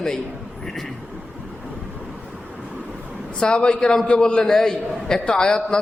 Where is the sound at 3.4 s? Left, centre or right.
Centre.